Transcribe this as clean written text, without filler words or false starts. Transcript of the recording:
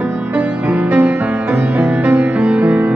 (no speech)